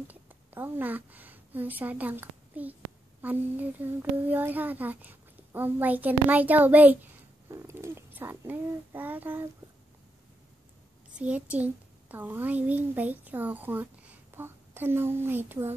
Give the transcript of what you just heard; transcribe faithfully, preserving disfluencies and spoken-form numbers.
ต้องนา มันสะดังกับปีมันดูดูย้อยท่าทาย อมไปกันไม่เจ้าเบ สัตว์เนื้อ เสียจริงต่อให้วิ่งไปจอคอนเพราะทนงในตัว